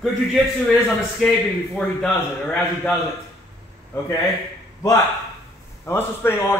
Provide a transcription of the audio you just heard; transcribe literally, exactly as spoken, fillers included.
Good jiu-jitsu is I'm escaping before he does it, or as he does it, okay? But unless we're spending all